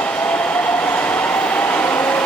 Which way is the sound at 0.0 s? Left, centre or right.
Left.